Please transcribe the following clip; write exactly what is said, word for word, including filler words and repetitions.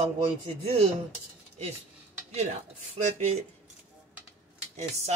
I'm going to do is, you know, flip it and